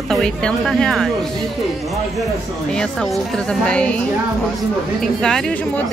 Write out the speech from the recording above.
Tá R$ 80. Tem essa outra também. Tem vários modelos.